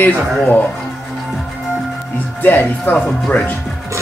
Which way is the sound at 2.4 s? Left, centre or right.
Left.